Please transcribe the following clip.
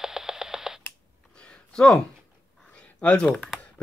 So, also.